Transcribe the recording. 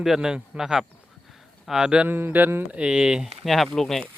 เดือนหนึ่งนะครับ เดือนเนี่ยครับลูกเนี่ย